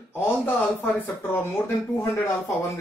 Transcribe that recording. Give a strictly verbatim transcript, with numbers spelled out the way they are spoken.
All the alpha receptor or more than two hundred alpha one.